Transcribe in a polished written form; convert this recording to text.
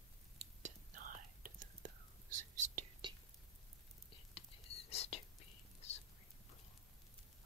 Denied to those whose duty it is to be cerebral.